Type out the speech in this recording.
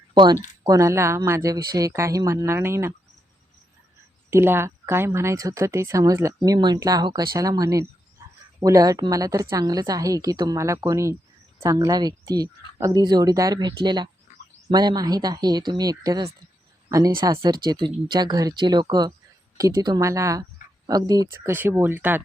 पण कोणाला माझ्याविषयी काही म्हणणार नाही ना? तिला काय म्हणायचं होतं ते समजलं. मी म्हटलं, अहो कशाला म्हणेन, उलट मला तर चांगलंच आहे की तुम्हाला कोणी चांगला व्यक्ती, अगदी जोडीदार भेटलेला. मला माहीत आहे तुम्ही एकटेच असता आणि सासरचे, तुमच्या घरचे लोक किती तुम्हाला अगदीच कसे बोलतात.